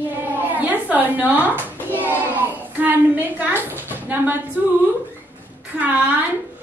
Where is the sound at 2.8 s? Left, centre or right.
Right.